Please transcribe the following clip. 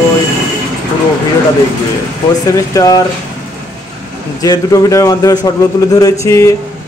পুরো ভিডিওটা দেখবে। ফোর্থ সেমিস্টার যে দুটো ভিডিওর মাধ্যমে শর্টগুলো তুলে ধরেছি।